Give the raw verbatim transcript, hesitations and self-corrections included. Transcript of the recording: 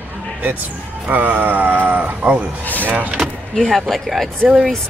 It's, uh, oh, yeah. You have like your auxiliary